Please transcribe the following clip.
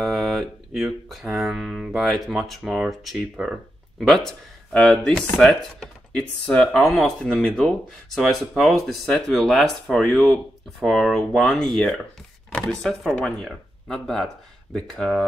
You can buy it much more cheaper. But this set, it's almost in the middle, so I suppose this set will last for you for 1 year. This set for 1 year, not bad, because